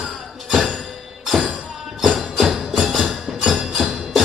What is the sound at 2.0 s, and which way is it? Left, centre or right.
Music, centre.